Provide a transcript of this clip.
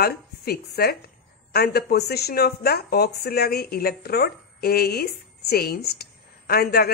Are fixed and the position of the auxiliary electrode A is changed and the